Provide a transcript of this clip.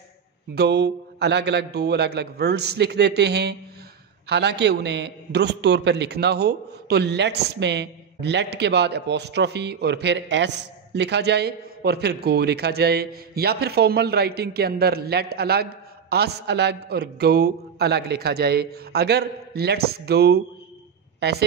गो अलग अलग दो अलग अलग वर्ड्स लिख देते हैं। हालांकि उन्हें दुरुस्त तौर पर लिखना हो तो लेट्स में लेट के बाद अपोस्ट्रोफी और फिर एस लिखा जाए और फिर गो लिखा जाए, या फिर फॉर्मल राइटिंग के अंदर लेट अलग, अस अलग और गो अलग लिखा जाए। अगर let's go ऐसे।